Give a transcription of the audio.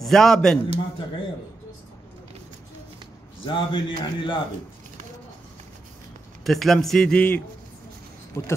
زابن. ما تغير. زابن يعني لابد. تسلم سيدي.